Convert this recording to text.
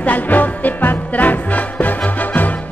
Saltote para atrás.